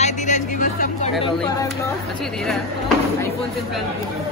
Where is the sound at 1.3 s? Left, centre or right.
Centre.